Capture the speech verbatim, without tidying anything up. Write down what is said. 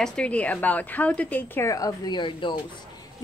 Yesterday about how to take care of your doughs.